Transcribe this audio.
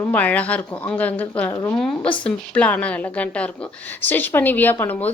ரொம்ப அழகாக இருக்கும். அங்கங்கே ரொம்ப சிம்பிளாக ஆனால் எலகண்ட்டாக இருக்கும். ஸ்டிச் பண்ணி வியர் பண்ணும்போது.